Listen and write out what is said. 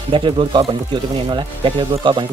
Bacterial growth curve भनेको के हो त्यो पनि हेर्नु होला। Bacterial growth curve भनेको।